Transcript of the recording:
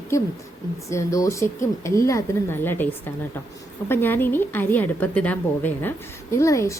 ദോശയ്ക്കും എല്ലാത്തിനും നല്ല ടേസ്റ്റാണ് കേട്ടോ. അപ്പം ഞാനിനി അരി അടുപ്പത്തിടാൻ പോവുകയാണ്. നിങ്ങൾ റേഷൻ